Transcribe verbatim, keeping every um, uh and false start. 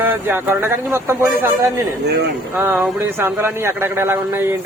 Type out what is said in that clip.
జ- కరోనా కాడి నుంచి మొత్తం పోయింది సంతలన్నీ. లేవండి. ఆ, ఇప్పుడు ఈ సంతలన్నీ ఎక్కడెక్కడ ఎలా ఉన్నాయి ఏంటి?